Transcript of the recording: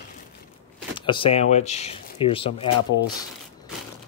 A sandwich. Here's some apples.